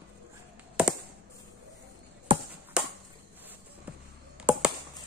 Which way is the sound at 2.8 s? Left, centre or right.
Centre.